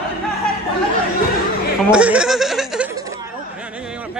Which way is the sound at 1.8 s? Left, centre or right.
Centre.